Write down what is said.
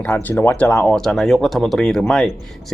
ธารชินวัตรจะลาออกจากนายกรัฐมนตรีหรือไม่